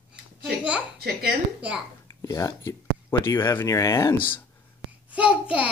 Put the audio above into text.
Chicken? Chicken? Yeah. Yeah. What do you have in your hands? Chicken.